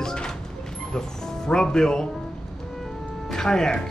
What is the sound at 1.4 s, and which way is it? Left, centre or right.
Speech, centre.